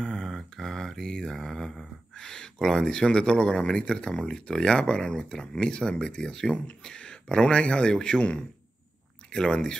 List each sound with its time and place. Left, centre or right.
0.0 s mantra: centre